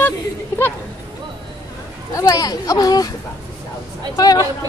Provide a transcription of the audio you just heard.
Pick it up. Oh, yeah.